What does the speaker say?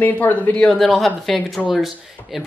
Main part of the video, and then I'll have the fan controllers and